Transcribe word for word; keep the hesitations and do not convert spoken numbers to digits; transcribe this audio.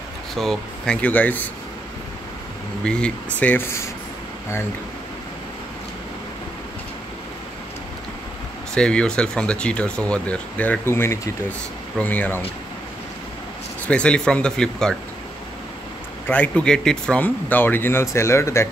So thank you guys. Be safe and save yourself from the cheaters over there. There are too many cheaters roaming around, especially from the Flipkart. Try to get it from the original seller that.